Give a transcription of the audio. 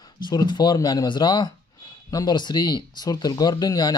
صورة farm يعني مزرعة. Number 3 صورة ال garden يعني.